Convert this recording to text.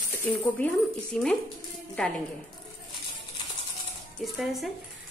तो इनको भी हम इसी में डालेंगे इस तरह से।